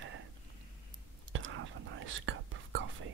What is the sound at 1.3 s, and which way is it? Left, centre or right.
Whispering, right.